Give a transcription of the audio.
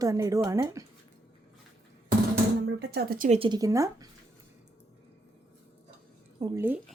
തന്നെ ഇടുവാണ്. നമ്മളിവിടെ ചതച്ച് വെച്ചിരിക്കുന്ന ഉള്ളി.